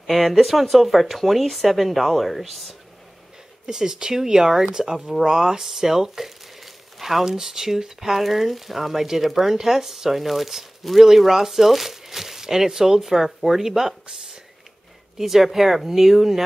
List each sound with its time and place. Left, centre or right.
0.0 s speech: centre
3.6 s speech: centre